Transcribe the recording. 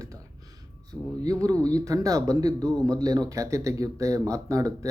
So ಇವರು ಈ ತಂಡ ಬಂದಿದ್ದು ಮೊದಲೇನೋ ಖ್ಯಾತೆ ತೆಗೆಯುತ್ತೆ, ಮಾತನಾಡುತ್ತೆ.